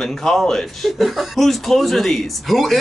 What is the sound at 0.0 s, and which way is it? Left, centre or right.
Speech, centre.